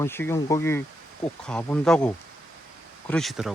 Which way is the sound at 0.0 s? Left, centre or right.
Centre.